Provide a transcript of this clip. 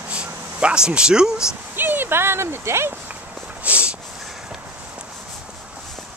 Buy some shoes? You ain't buying them today.